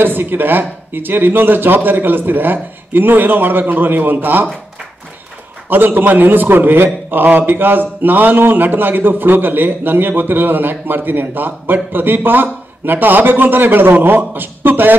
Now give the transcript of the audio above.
ಸಿಕ್ಕಿದೆ, ಈ ಚೇರ್ ಇನ್ನೊಂದಷ್ಟು ಜವಾಬ್ದಾರಿ ಕಲಿಸ್ತಿದೆ, ಇನ್ನೂ ಏನೋ ಮಾಡ್ಬೇಕಂಡ್ರು ನೀವು ಅಂತ ಅದನ್ನು ತುಂಬಾ ನೆನೆಸ್ಕೊಂಡ್ವಿ. Because ನಾನು ನಟನಾಗಿದ್ದು ಫ್ಲೂಕಲ್ಲಿ, ನನಗೆ ಗೊತ್ತಿರಲಿಲ್ಲ ನಾನು ಆ್ಯಕ್ಟ್ ಮಾಡ್ತೀನಿ ಅಂತ. ಬಟ್ ಪ್ರದೀಪ ನಟ ಆಗಬೇಕು ಅಂತಾನೆ ಬೆಳೆದವನು, ಅಷ್ಟು ತಯಾರಿ.